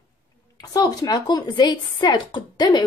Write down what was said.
صوبت معكم زيت السعد قدام.